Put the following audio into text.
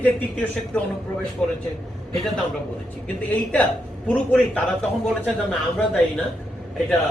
যে তৃতীয় শক্তি অনুপ্রবেশ করেছে, এটা তো আমরা বলেছি। কিন্তু এইটা পুরোপুরি তারা তখন বলেছে যে না, আমরা দায়ী না, এটা।